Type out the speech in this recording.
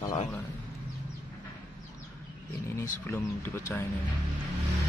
Ini sebelum dipecah ini.